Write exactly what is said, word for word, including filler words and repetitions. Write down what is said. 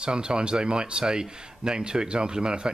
Sometimes they might say, name two examples of manufacturing.